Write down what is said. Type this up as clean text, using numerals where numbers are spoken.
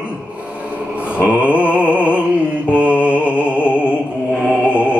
恒报国。